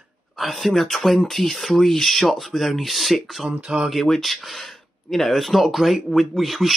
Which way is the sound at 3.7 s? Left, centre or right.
Right.